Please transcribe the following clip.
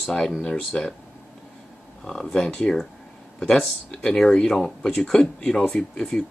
Side, and there's that vent here. But that's an area you don't. But you could, you know, if you